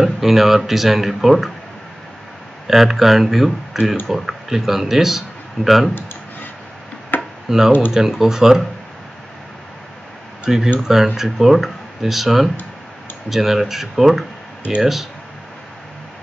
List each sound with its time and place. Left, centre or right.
0.0 s speech: centre
2.6 s speech: centre
7.1 s chop: left
7.4 s speech: centre
10.4 s speech: centre